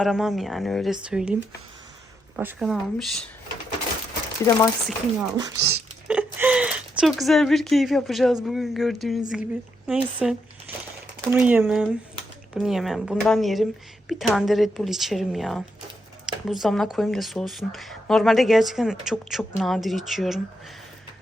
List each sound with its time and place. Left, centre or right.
0.0 s speech: centre
4.4 s speech: centre
5.4 s speech: centre